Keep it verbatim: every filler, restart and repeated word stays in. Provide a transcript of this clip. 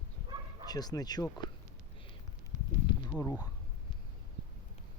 Чесничок. Тут горох.